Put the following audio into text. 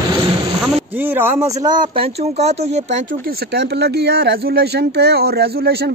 हम जी रहा मसला पैंचों का, तो ये पैंचों की स्टैंप लगी है रेजोल्यूशन पे और रेजोल्यूशन।